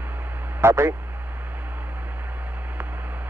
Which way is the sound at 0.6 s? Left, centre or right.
Right.